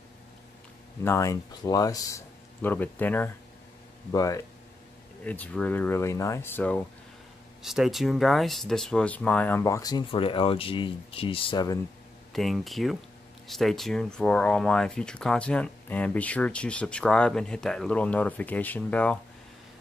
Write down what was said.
9 Plus, a little bit thinner, but it's really, really nice. So stay tuned, guys. This was my unboxing for the LG G7 ThinQ. Stay tuned for all my future content, and be sure to subscribe and hit that little notification bell.